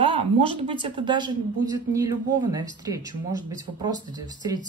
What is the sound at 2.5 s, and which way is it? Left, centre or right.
Speech, centre.